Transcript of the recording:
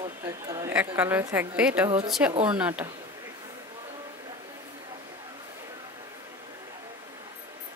এক কালার থাকবে। এটা হচ্ছে ওড়নাটা।